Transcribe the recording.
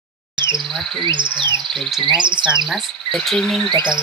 I've been working with 29 farmers. The training that I